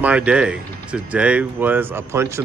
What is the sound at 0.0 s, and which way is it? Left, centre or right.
Speech, centre.